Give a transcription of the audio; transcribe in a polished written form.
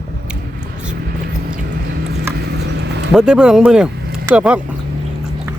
เบิดได้ไปหลังมือเนี่ยเกือบพัก